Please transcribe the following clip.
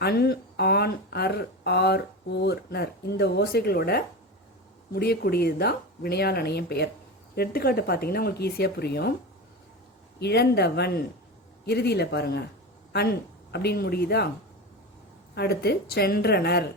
An, on, அர், R, ஓர், நர் இந்த ஓசைகளோட முடியக்கூடியது தான் வினையால் அணையும் பெயர். எடுத்துக்காட்டு பார்த்தீங்கன்னா உங்களுக்கு ஈஸியாக புரியும். இழந்தவன், இறுதியில் பாருங்க அன் அப்படின்னு முடியுதா? அடுத்து சென்றனர்.